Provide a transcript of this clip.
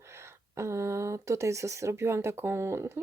Tutaj zrobiłam taką, no,